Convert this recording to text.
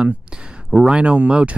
Rhinomoto.